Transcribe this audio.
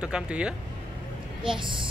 To come to here? Yes.